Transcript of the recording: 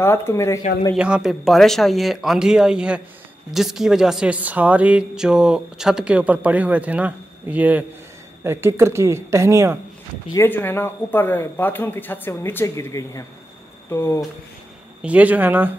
रात को मेरे ख्याल में यहाँ पे बारिश आई है, आंधी आई है, जिसकी वजह से सारी जो छत के ऊपर पड़े हुए थे ना ये किक्कर की टहनियाँ, ये जो है ना ऊपर बाथरूम की छत से वो नीचे गिर गई हैं। तो ये जो है ना।